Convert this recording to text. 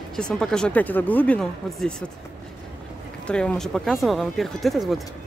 Сейчас вам покажу опять эту глубину, вот здесь вот, которую я вам уже показывала. Во-первых, вот этот вот.